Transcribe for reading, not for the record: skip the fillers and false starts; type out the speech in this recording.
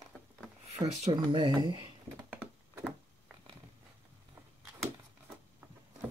1st of May.